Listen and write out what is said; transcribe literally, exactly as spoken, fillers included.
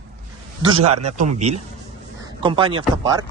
Дуже гарний автомобіль. Компанія «Автопарк».